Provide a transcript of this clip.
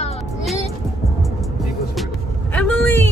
Emily!